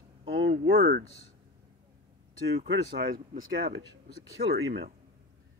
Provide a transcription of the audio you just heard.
own words to criticize Miscavige. It was a killer email.